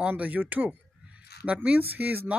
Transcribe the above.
On the YouTube. That means he is not.